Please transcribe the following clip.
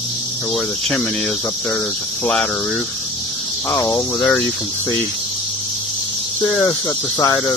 Where the chimney is up there, there's a flatter roof. Oh, over there you can see just at the side of